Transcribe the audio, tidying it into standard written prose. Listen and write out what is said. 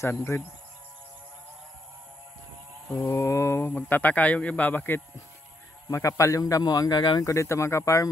600. So magtataka yung iba bakit makapal yung damo. Ang gagawin ko dito mga ka-farmer,